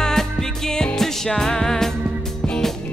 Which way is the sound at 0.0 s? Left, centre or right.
Centre.